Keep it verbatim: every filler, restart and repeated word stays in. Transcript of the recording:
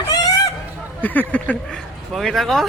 Pangit ako?